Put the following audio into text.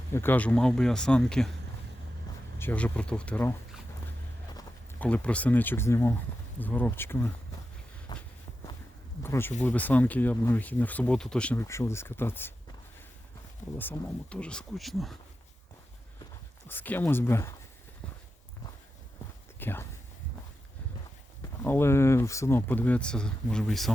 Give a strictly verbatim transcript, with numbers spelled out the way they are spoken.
Я кажу, мав би я санки. Чи я вже про то втирав, коли про синичок знімав з горобчиками. Коротше, були б санки, я б на вихідне в суботу точно би пішов десь кататися. Але самому теж скучно. Та з кимось би. Таке. Але все одно подивитися, може би і сам.